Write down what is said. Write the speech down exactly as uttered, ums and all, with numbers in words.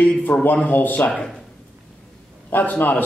For one whole second. That's not a